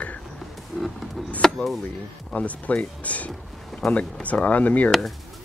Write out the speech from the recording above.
Slowly on this plate, on the mirror.